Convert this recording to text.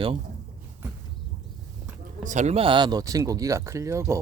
설마 놓친 고기가 클려고.